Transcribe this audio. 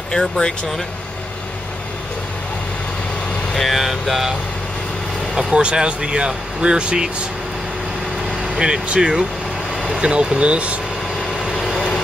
Air brakes on it. And of course has the rear seats in it too. You can open this.